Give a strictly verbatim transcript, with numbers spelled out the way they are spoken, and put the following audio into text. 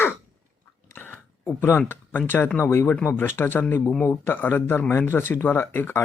ઉપરાંત પંચાયતના વહીવટમાં ભ્રષ્ટાચારની બૂમો ઉઠતા અરજદાર મહેન્દ્રસિંહ દ્વારા એક.